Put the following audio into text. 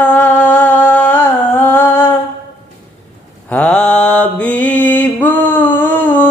Habibu.